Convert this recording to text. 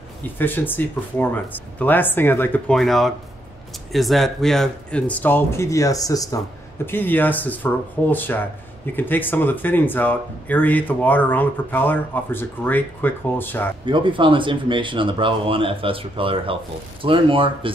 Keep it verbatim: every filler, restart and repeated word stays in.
Efficiency, performance. The last thing I'd like to point out is that we have installed P V S system. The P V S is for hole shot. You can take some of the fittings out, aerate the water around the propeller, offers a great quick hole shot. We hope you found this information on the Bravo one F S propeller helpful. To learn more, visit